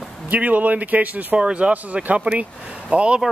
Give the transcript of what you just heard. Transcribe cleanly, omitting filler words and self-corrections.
Give you a little indication as far as us as a company. All of our